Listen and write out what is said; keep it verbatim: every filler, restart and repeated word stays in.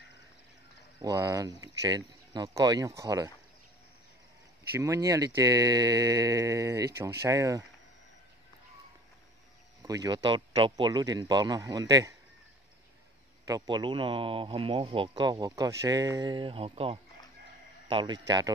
Và chế nó có nhau khó rồi. Chỉ mới nhia đi chế ít chúng sai cô vô tao trâu bùa lú điện bảo nó vấn đề trâu bùa lú nó họ mua họ có họ có xe họ có tao đi trả.